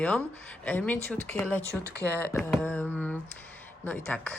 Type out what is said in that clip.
Mięciutkie, leciutkie. No i tak.